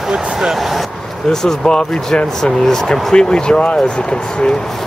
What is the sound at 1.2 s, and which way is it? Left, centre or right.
Speech, centre.